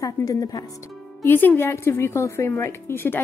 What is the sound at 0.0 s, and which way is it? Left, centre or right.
Speech, left.